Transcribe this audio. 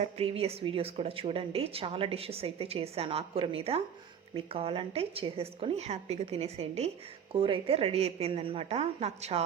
Previous videos కూడా చూడండి, చాలా డిషెస్ అయితే చేశాను ఆకుకూర మీద. మీకు కావాలంటే చేసేసుకొని హ్యాపీగా తినేసేయండి. కూర అయితే రెడీ అయిపోయిందనమాట. నాకు చాలా.